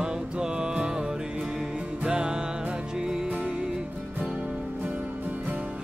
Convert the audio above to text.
Autoridade.